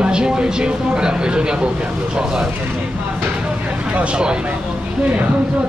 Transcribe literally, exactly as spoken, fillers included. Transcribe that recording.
收白手，啊，白手惊无拼著，错赛。帅。